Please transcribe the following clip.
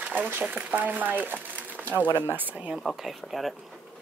I wish I could find my, oh, what a mess I am. Okay, forget it.